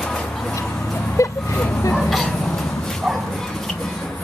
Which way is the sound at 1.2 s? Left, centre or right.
Left.